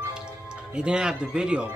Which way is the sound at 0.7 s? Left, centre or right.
Centre.